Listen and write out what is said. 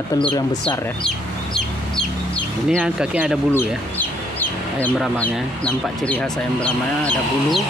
Telur yang besar ya. Ini kaki ada bulu ya. Ayam Brahmanya, nampak ciri khas ayam Brahmanya ada bulu.